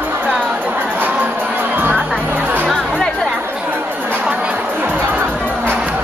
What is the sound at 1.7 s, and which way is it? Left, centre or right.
Music, right.